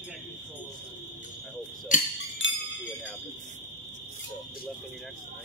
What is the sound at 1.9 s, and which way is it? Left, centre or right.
Music, left.